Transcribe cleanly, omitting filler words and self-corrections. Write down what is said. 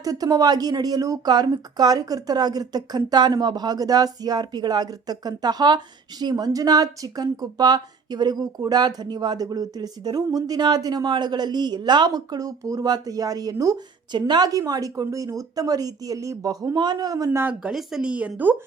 ಅತ್ಯುತ್ತಮವಾಗಿ ನಡೆಯಲು ಕಾರ್ಮಿಕ ಕಾರ್ಯಕರ್ತರಾಗಿರ್ತಕ್ಕಂಥ ನಮ್ಮ ಭಾಗದ ಸಿಆರ್ಪಿಗಳಾಗಿರ್ತಕ್ಕಂತಹ ಶ್ರೀ ಮಂಜುನಾಥ್ ಚಿಕ್ಕನ್ಕುಪ್ಪ ಇವರಿಗೂ ಕೂಡ ಧನ್ಯವಾದಗಳು ತಿಳಿಸಿದರು. ಮುಂದಿನ ದಿನಮಾನಗಳಲ್ಲಿ ಎಲ್ಲಾ ಮಕ್ಕಳು ಪೂರ್ವ ತಯಾರಿಯನ್ನು ಚೆನ್ನಾಗಿ ಮಾಡಿಕೊಂಡು ಇನ್ನು ಉತ್ತಮ ರೀತಿಯಲ್ಲಿ ಬಹುಮಾನವನ್ನ ಗಳಿಸಲಿ ಎಂದು.